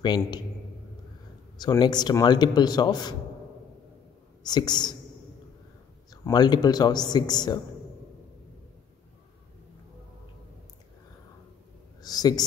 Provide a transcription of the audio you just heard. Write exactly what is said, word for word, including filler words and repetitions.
twenty. So next, multiples of six. So multiples of six, six.